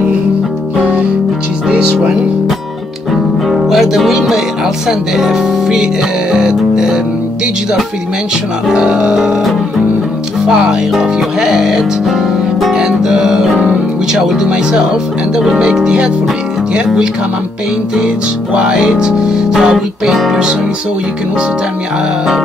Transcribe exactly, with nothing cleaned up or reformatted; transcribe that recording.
Which is this one, where they will make, I'll send a free uh, um, digital three-dimensional uh, file of your head, and um, which I will do myself, and they will make the head for me. The head will come unpainted, white, so I will paint personally, so you can also tell me uh,